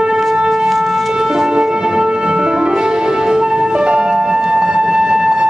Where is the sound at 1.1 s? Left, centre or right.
Centre.